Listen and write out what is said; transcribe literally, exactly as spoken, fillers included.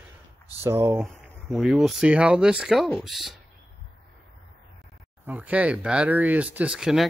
So we will see how this goes. Okay, battery is disconnected.